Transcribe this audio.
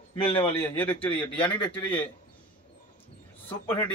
मिलने वाली है। ये देखते रहिए, डिजाइनिंग देखते रहिए, सुपर हिट।